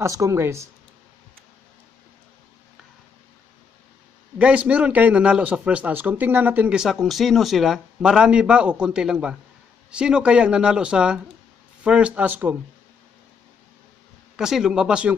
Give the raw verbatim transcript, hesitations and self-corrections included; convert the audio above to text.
Ascom guys. Guys, meron kayo nanalo sa first Ascom. Tingnan natin guys kung sino sila. Marami ba o konti lang ba? Sino kaya ang nanalo sa first Ascom? Kasi lumabas yung